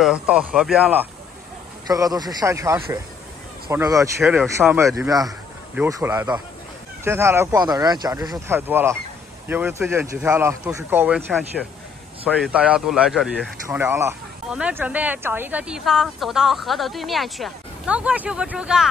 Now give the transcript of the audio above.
到河边了，这个都是山泉水，从这个秦岭山脉里面流出来的。今天来逛的人简直是太多了，因为最近几天了都是高温天气，所以大家都来这里乘凉了。我们准备找一个地方走到河的对面去，能过去不，猪哥？